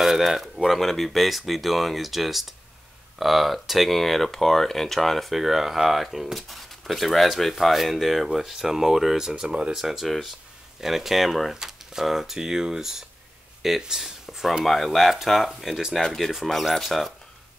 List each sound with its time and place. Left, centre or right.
0.0 s speech: centre
9.4 s speech: centre
9.8 s speech: centre
11.5 s speech: centre
14.6 s speech: centre